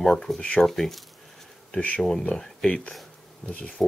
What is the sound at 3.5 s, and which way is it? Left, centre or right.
Speech, left.